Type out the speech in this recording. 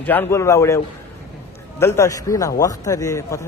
جان ګل راوړی و. دلته شپې ناوخته دی، پته.